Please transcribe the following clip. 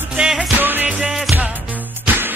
हैं सोने जैसा।